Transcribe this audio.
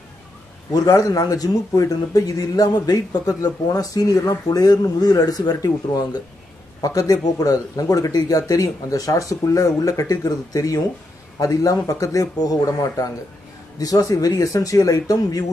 ஒரு காலத்தில் நாங்கள் ஜிம்முக்கு போயிட்டு இருந்தப்ப இது இல்லாமல் வெயிட் பக்கத்தில் போனால் சீனியர்லாம் புலேர்னு முதுகில் அடித்து விரட்டி விட்டுருவாங்க. பக்கத்துலேயே போகக்கூடாது. லங்கோடு கட்டியிருக்கியா தெரியும், அந்த ஷார்ட்ஸுக்குள்ளே உள்ளே கட்டியிருக்கிறது தெரியும். அது இல்லாமல் பக்கத்துலேயே போக விட மாட்டாங்க. This was a very essential item. We.